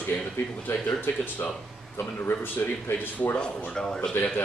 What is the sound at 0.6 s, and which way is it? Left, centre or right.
Speech, left.